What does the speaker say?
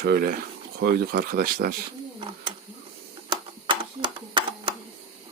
Şöyle koyduk arkadaşlar.